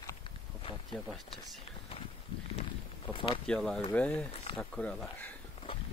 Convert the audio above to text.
Papatya bahçesi. Papatyalar ve sakuralar.